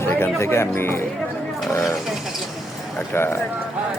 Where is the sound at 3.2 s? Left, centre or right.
Left.